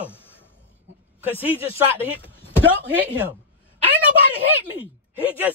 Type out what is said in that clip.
Cause he just tried to hit. Don't hit him. Ain't nobody hit me. He just.